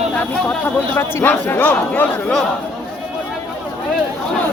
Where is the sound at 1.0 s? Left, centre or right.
Left.